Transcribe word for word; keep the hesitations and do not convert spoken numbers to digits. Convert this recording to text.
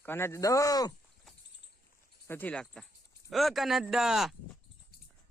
કનદ દો નથી લાગતા. ઓ કનદા.